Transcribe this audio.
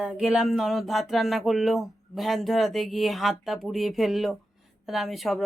গেলাম, ননদ ভাত রান্না করলো, ভ্যান ঝরাতে গিয়ে হাতটা পুড়িয়ে ফেললো। তাহলে আমি সব।